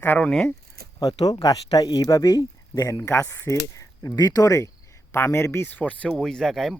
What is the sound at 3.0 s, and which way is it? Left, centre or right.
Speech, left.